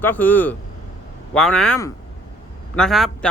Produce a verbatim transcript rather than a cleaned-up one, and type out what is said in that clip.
ก็คือ วาล์วน้ำ นะครับแต่